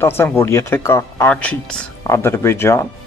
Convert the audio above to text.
Մտածեմ, որ եթե կա աջից Ադրբեջան,